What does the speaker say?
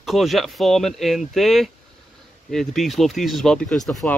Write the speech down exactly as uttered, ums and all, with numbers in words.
Courgette forming in there. Uh, the bees love these as well because the flower.